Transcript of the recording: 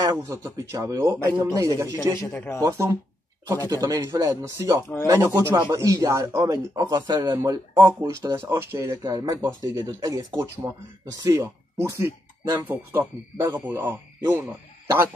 Elhúzhatsz a picsába, jó? Engem ne idegesítsél, faszom. Szakítottam én is veled, na szia! Menj a kocsmába, így áll, amennyi akarsz felőlem, majd alkoholista lesz, azt se érdekel, megbasz téged az egész kocsma. Na szia, puszi, nem fogsz kapni, bekapod a jó nagy.